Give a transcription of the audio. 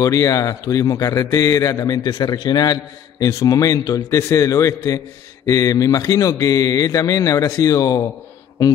Categorías Turismo Carretera, también TC Regional, en su momento el TC del Oeste. Me imagino que él también habrá sido un